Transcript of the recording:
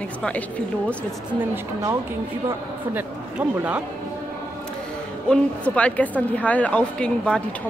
Es war echt viel los. Wir sitzen nämlich genau gegenüber von der Tombola. Und sobald gestern die Halle aufging, war die